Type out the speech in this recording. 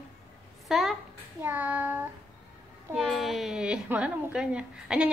Sa. Ya. Yeay, mana mukanya? Anya.